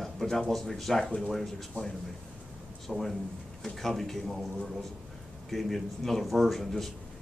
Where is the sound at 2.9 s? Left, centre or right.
Centre.